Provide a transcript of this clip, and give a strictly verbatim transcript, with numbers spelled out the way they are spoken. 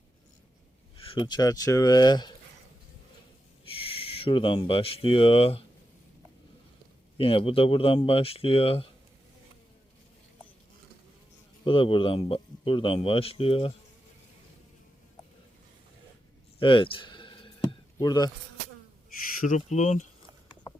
Şu çerçeve şuradan başlıyor. Yine bu da buradan başlıyor. Bu da buradan buradan başlıyor. Evet. Burada şurupluğun.